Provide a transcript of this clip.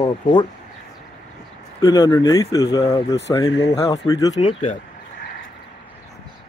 Carport. Then underneath is the same little house we just looked at.